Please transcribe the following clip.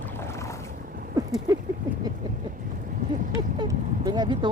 เป็นไงพี่ตู